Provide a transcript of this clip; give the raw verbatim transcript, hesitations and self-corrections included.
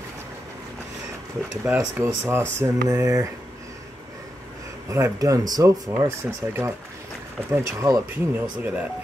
Put Tabasco sauce in there. What I've done so far since I got a bunch of jalapenos, look at that.